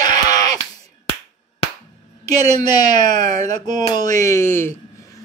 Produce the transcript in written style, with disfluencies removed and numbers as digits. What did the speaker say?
Yes! Get in there, the goalie.